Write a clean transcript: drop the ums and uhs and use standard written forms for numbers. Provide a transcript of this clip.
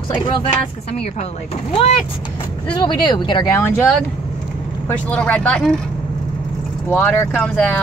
Like real fast, because some of you are probably like, what? This is what we do. We get our gallon jug, push the little red button, water comes out.